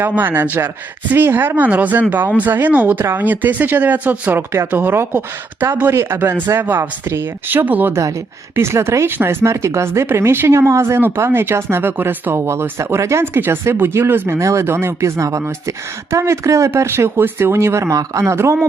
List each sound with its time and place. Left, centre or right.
0.2 s speech: right
8.5 s speech: right